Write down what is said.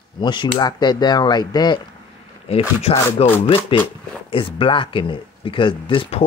Once you lock that down like that, and if you try to go rip it, it's blocking it because this